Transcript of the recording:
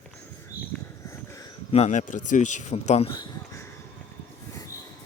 На непрацюючий фонтан.